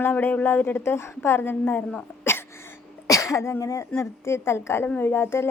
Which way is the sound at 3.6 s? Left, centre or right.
Left.